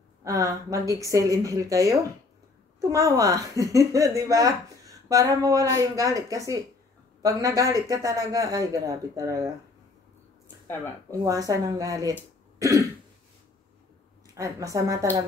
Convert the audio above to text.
Mag-exhale, inhale kayo. Tumawa. Di ba? Para mawala yung galit. Kasi pag nagalit ka talaga, ay grabe talaga. Tama po. Iwasan ang galit. At masama talaga.